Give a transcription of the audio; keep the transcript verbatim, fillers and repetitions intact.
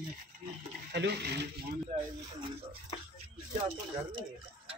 Hello.